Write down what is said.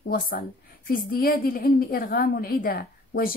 وصل. في ازدياد العلم إرغام العدا.